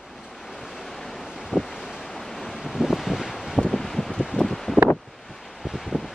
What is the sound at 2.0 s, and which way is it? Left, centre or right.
Waves, centre.